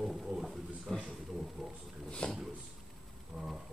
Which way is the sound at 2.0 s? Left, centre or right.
Left.